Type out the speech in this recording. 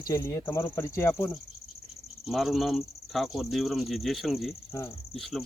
પરિચય લઈએ, તમારો પરિચય આપો ને. મારું નામ ઠાકોર દેવરમજી જયસંગજી. હા. ઇસ્લામ.